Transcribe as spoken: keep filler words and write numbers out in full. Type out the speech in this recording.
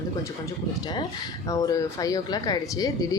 வந்து கொஞ்சம் கொஞ்சம் கொடுத்துட்டேன். ஒரு ஃபைவ் ஓ கிளாக் ஆகிடுச்சு. திடீர்.